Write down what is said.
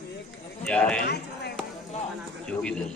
जा रहे हैं जोगी दल।